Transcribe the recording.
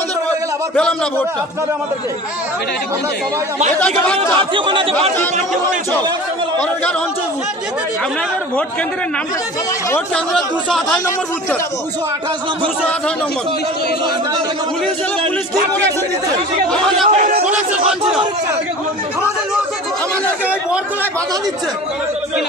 পেলাম না ভোটটা। পরের অঞ্চল বুথ। আপনাদের ভোট কেন্দ্রের নাম? ভোট কেন্দ্র 228 নম্বর বুথ। 228 নম্বর। পুলিশ এলে পুলিশ কি প্রোটেকশন দিচ্ছে? আমাদের প্রোটেকশন পাচ্ছি না। আমাদেরকে ওই বরতলায় বাধা দিচ্ছে।